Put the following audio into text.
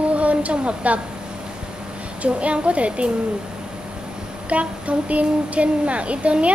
Hơn trong học tập. Chúng em có thể tìm các thông tin trên mạng internet.